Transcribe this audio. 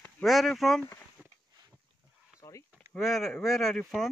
Where are you from? Sorry? Where are you from?